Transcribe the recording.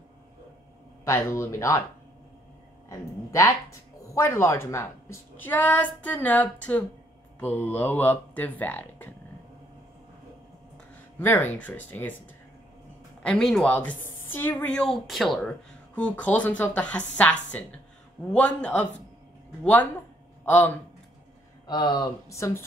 by the Illuminati. And that quite a large amount is just enough to blow up the Vatican. Very interesting, isn't it? And meanwhile, the serial killer who calls himself the Hassassin, some